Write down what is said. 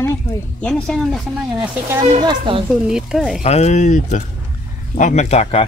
Né? E eu não sei o nome dessa mandioca, eu sei que ela é muito gostosa. Bonita é. Eita. Olha como é que tá a caixa.